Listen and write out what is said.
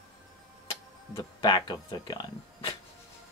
The back of the gun.